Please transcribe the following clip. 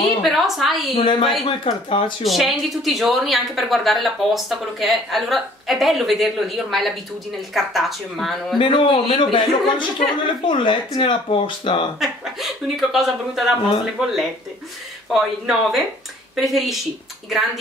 Sì, però sai, non è mai come il cartaceo. Scendi tutti i giorni anche per guardare la posta, quello che è. Allora è bello vederlo lì, ormai l'abitudine, il cartaceo in mano. Meno bello quando si trovano le bollette nella posta. L'unica cosa brutta della posta, le bollette. Poi 9, preferisci i grandi